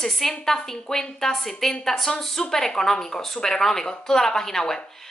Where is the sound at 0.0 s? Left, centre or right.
Centre.